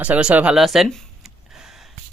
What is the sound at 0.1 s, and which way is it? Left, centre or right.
Speech, right.